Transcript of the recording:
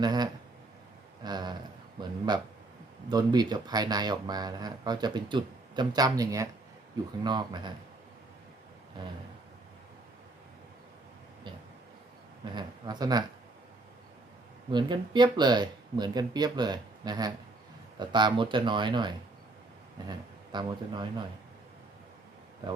นะฮะ เหมือนแบบ โดนบีบจากภายในออกมานะฮะก็จะเป็นจุดจ้ำๆอย่างเงี้ยอยู่ข้างนอกนะฮะ เนี่ย นะฮะลักษณะ เหมือนกันเปียบเลยเหมือนกันเปียบเลยนะฮะแต่ตามดจะน้อยหน่อย นะฮะตามดจะน้อยหน่อย